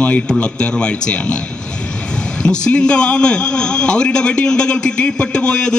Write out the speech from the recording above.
ആയിട്ടുള്ള തേർവാഴ്ചയാണ്. മുസ്ലിങ്ങളാണ് അവരുടെ വെടിയുണ്ടകൾക്ക് കീഴ്പ്പെട്ടു പോയത്.